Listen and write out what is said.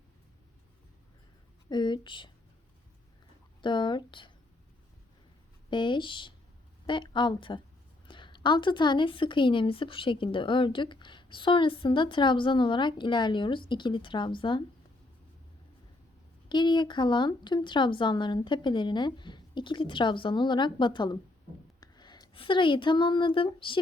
3, 4, 5 ve 6. 6 tane sık iğnemizi bu şekilde ördük. Sonrasında trabzan olarak ilerliyoruz. İkili trabzan. Geriye kalan tüm trabzanların tepelerine ikili trabzan olarak batalım. Sırayı tamamladım. Şimdi